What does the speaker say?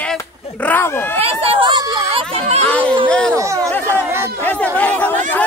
Es rabo. Ese es odio, ese es odio. Arenero. Ese rabo.